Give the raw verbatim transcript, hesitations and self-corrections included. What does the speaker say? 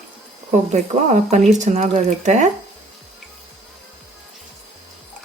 ಹೋಗಬೇಕು, ಆವಾಗ ಪನ್ನೀರ್ ಚೆನ್ನಾಗಾಗುತ್ತೆ.